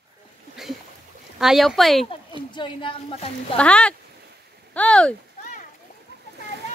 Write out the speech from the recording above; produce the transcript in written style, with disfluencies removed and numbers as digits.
Ayaw pa eh. Enjoy na ang matanda. Pahak! Oh!